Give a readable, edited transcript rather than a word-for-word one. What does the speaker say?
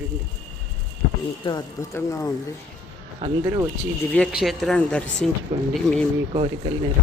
ఎంతో అద్భుతంగా ఉంది. అందరూ వచ్చి దివ్యక్షేత్రాన్ని దర్శించుకోండి. మీ మీ కోరికలు నెరవేరుతాయి.